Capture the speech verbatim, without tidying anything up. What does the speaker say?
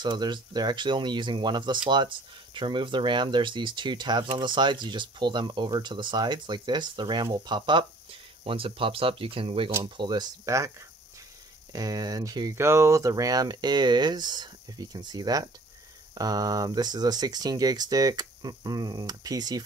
So there's they're actually only using one of the slots. To remove the RAM, there's these two tabs on the sides. You just pull them over to the sides like this. The RAM will pop up. Once it pops up, you can wiggle and pull this back. And here you go. The RAM is, if you can see that, um, this is a sixteen gig stick, mm-mm, P C.